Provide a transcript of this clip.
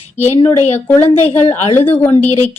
என்னுடைய குழந்தைகள் அழுது கொண்டிருக்கிறார்கள்.